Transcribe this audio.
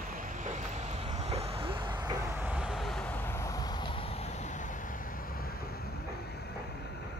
(no speech)